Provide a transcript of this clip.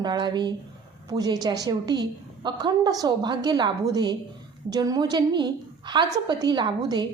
गुंडाळावे. पूजेच्या शेवटी अखंड सौभाग्य लाभू दे, जन्मोजन्मी हाच पती लाभू दे.